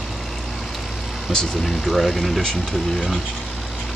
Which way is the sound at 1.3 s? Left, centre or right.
Centre.